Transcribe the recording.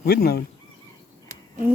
Видно, Оль?